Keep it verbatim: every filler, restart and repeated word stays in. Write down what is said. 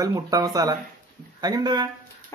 മുട്ട മസാല എങ്ങനെയുണ്ട്?